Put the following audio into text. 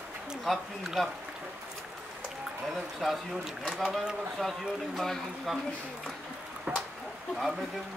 Kaping lap. Ele kisasi oh ni, ngehi kamehlele kisasi oh ni mahsen kaping. Dahme ke